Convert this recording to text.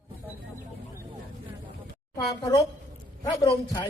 ความเคารพพระบรมฉาย